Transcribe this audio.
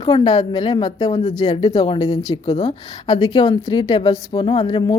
ಕೊಂಡಾದಮೇಲೆ ಮತ್ತೆ ಒಂದು ಜರಡಿ ತೊಗೊಂಡಿದ್ದೀನಿ ಚಿಕ್ಕದು. ಅದಕ್ಕೆ ಒಂದು 3 ಟೇಬಲ್ ಸ್ಪೂನು, ಅಂದರೆ 3.